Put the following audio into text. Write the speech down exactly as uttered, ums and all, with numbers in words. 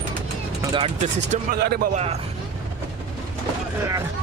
गाडीचं सिस्टम बघा रे बाबा.